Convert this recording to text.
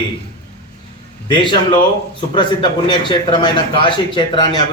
దేశంలో సుప్రసిద్ధ పుణ్యక్షేత్రమైన కాశీ క్షేత్రాన్ని.